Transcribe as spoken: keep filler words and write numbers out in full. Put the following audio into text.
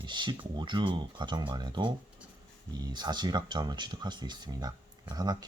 십오 주 과정만 해도 이 사십일 학점을 취득할 수 있습니다. 한 학기.